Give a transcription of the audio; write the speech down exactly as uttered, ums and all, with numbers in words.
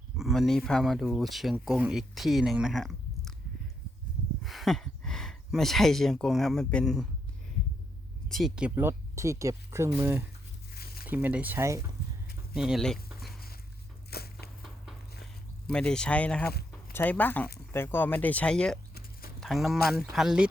วันนี้พามาดูเชียงกงอีกที่หนึ่งนะครับ ไม่ใช่เชียงกงครับ มันเป็น ที่เก็บรถที่เก็บเครื่องมือ ที่ไม่ได้ใช้ นี่เหล็ก ไม่ได้ใช้นะครับ ใช้บ้าง แต่ก็ไม่ได้ใช้เยอะ ถังน้ำมันพันลิตร